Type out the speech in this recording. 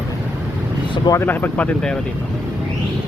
Subukan natin makipagpatintero dito.